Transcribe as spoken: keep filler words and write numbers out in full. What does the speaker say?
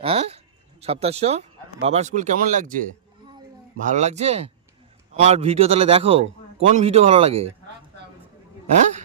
হ্যাঁ সপ্তাশ্ব, বাবার স্কুল কেমন লাগছে? ভালো লাগছে? আমার ভিডিও তাহলে দেখো, কোন ভিডিও ভালো লাগে? হ্যাঁ।